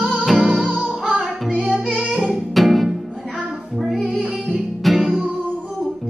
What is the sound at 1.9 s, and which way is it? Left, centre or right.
Music, right.